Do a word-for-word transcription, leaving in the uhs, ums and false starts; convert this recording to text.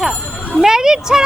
Merit ছাড়া।